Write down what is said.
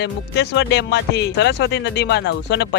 મુક્તેશ્વર ડેમમાંથી સરસ્વતી નદીમાં 900.